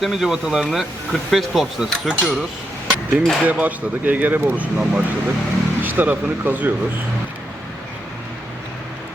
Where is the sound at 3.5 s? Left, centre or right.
Right.